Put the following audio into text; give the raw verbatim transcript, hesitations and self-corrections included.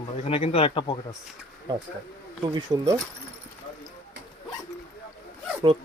এখানে কিন্তু একটা পকেট আছে। আচ্ছা, খুবই সুন্দর।